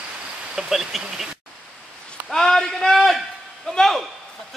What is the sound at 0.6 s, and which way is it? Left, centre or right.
Speech, centre.